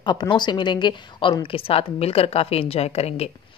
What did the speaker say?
अपनों से मिलेंगे और उनके साथ मिलकर काफ़ी एंजॉय करेंगे।